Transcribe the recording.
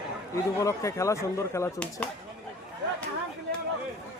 ঈদ উপলক্ষে খেলা, সুন্দর খেলা চলছে।